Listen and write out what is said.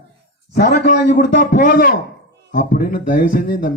சரக்கு வாங்கி கொடுத்தா போதும் அப்படின்னு தயவு செஞ்சு இந்த.